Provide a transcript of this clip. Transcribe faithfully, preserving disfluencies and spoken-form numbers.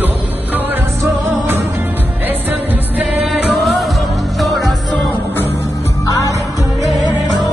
Corazón es embustero, corazón aventurero.